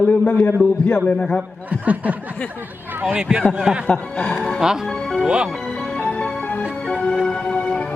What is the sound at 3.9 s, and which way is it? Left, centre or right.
Speech, left.